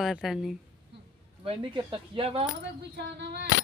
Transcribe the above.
तनी। बहनी के तकिया बा।